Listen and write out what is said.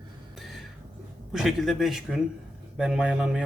Bu şekilde 5 gün ben mayalanmaya